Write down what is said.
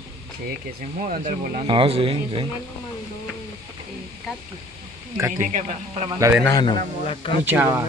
Sí, que se moda andar volando. Ah, sí, sí. Katy. Katy. La de Nano. Mi chava.